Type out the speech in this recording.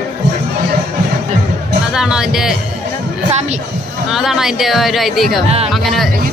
അതാണോ അതിന്റെ ഫാമിലി? അതാണോ അതിന്റെ ഒരു ഐതിഹ്യം? അങ്ങനെ.